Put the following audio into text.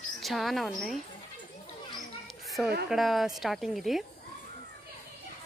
చాలా ఉన్నాయి. సో ఇక్కడ స్టార్టింగ్ ఇది.